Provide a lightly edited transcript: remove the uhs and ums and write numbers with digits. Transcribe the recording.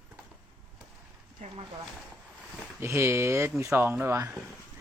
แท็กมากกว่า เฮ้มีซองด้วยวะ